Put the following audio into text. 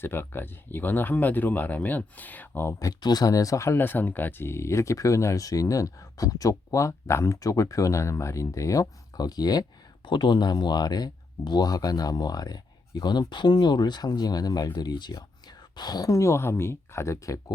스바까지. 이거는 한마디로 말하면 백두산에서 한라산까지 이렇게 표현할 수 있는 북쪽과 남쪽을 표현하는 말인데요. 거기에 포도나무 아래, 무화과나무 아래, 이거는 풍요를 상징하는 말들이지요. 풍요함이 가득했고.